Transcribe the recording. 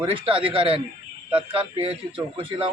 वरिष्ठ अधिकाऱ्यांनी तत्काळ PIची चौकशी लावून.